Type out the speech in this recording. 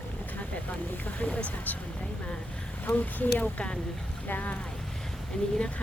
นะคะ แต่ตอนนี้ก็ให้ประชาชนได้มาท่องเที่ยวกันได้ อันนี้นะคะ